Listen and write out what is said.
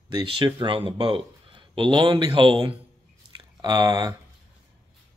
The shifter on the boat. Well, lo and behold,